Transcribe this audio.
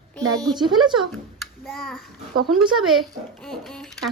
Bag গুছিয়ে ফেলেছো? কখন গুছাবে?